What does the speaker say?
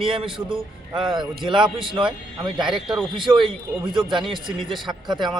নিয়ে আমি শুধু জেলা অফিস নয়, আমি ডাইরেক্টর অফিসেও এই অভিযোগ জানিয়ে এসেছি নিজে সাক্ষাতে। আমার।